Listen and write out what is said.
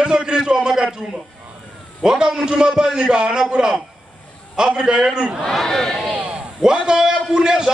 Jesu Kristu wamakatuma, wakamutuma panyika, haana kuramba. Afrika yedu wakauya kune.